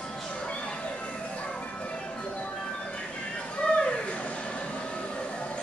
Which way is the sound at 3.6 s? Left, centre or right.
Left.